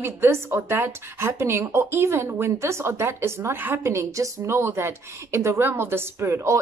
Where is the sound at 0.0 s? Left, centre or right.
Right.